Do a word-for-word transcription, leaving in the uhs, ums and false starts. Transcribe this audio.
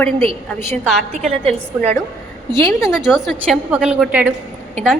పడింది. ఆ విషయం కార్తీక్ ఎలా తెలుసుకున్నాడు? ఏ విధంగా జ్యోత్స్న చెంప పగలగొట్టాడు? ఇదంతా.